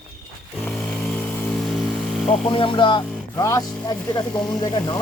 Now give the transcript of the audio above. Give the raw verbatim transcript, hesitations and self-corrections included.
কখনোই আমরা গাছ এক জায়গা থেকে অন্য জায়গায় না।